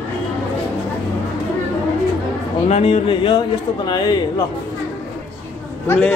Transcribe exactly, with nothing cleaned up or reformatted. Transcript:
अब नानीहरूले यो यस्तो बनाए ल। तिमीले।